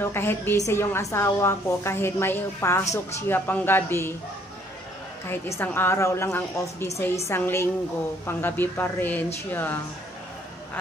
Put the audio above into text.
So, kahit busy yung asawa ko, kahit may pasok siya panggabi, kahit isang araw lang ang off day sa isang linggo, panggabi pa rin siya.